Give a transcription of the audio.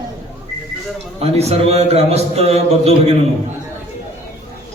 आणि सर्व ग्रामस्थ बंधू भगिनींनो.